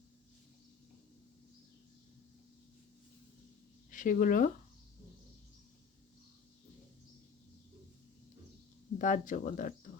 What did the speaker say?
সেগুলো দাহ্য পদার্থ।